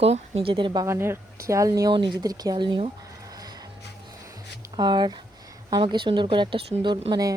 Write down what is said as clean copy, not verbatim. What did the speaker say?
নিজেদের বাগানের খেয়াল নিও, নিজেদের খেয়াল নিও। আর আমাকে সুন্দর করে একটা সুন্দর মানে।